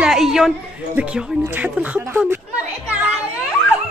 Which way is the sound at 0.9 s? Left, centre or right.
Centre.